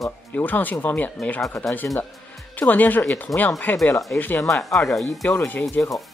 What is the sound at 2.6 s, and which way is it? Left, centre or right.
Speech, left.